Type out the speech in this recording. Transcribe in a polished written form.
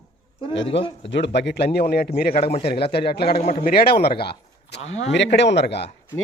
ఎదిగో చూడు, బకెట్లు అన్నీ ఉన్నాయంటే మీరే కడగమంటారు, లేకపోతే ఎట్లా కడగమంటారు? మీరు ఏడే ఉన్నారుగా, మీరు ఎక్కడే ఉన్నారుగా.